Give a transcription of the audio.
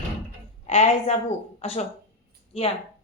এই যাবো, আসো। ইয়া।